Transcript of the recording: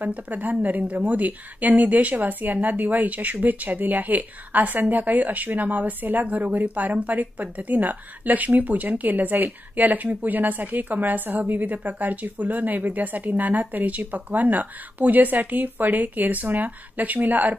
पंतप्रधान नरेंद्र मोदी यांनी देशवासियांना दिवाळीच्या शुभेच्छा दिल्या आहे. आज संध्याकाळी अश्विन अमावस्येला घरोघरी पारंपरिक पद्धतीनं लक्ष्मीपूजन केलं जाईल. या लक्ष्मीपूजनासाठी कमळासह विविध प्रकारची फुलं, नैवेद्यासाठी नाना तऱ्हेची पक्वान्न, पूजेसाठी फळे, केरसुण्या, लक्ष्मीला.